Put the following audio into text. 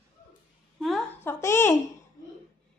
Hah? Sakti?